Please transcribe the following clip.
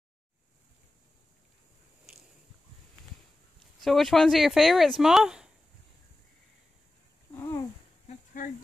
So which ones are your favorites, Ma? Oh, that's hard.